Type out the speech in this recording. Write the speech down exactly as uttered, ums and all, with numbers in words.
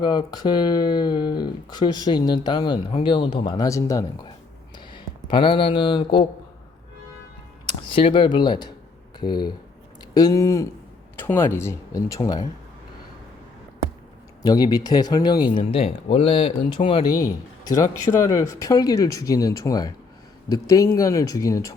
클, 클 수 있는 땅은, 환경은 더 많아진다는 거야. 바나나는 꼭 silver bullet, 그 은 총알이지. 은총알. 여기 밑에 설명이 있는데 원래 은총알이 드라큘라를, 흡혈귀를 죽이는 총알, 늑대 인간을 죽이는.